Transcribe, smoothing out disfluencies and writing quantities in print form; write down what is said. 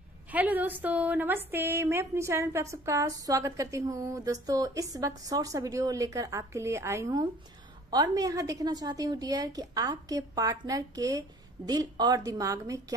Hello दोस्तों, नमस्ते। मैं अपने चैनल पे आप सबका स्वागत करती हूँ। दोस्तों, इस वक्त शॉर्ट सा वीडियो लेकर आपके लिए आई हूँ और मैं यहाँ देखना चाहती हूँ डियर कि आपके पार्टनर के दिल और दिमाग में क्या।